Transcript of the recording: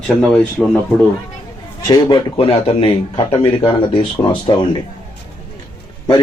చిన్న వయసులో ఉన్నప్పుడు చేయబట్టుకొని అతన్ని కట్ట మీద కానంగా తీసుకుని వస్తూ ఉండి. మరి.